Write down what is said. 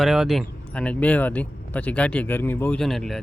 રહેવા દે અને બેહવા દે, પછી ગાંઠીએ. ગરમી બહુ છે ને એટલે.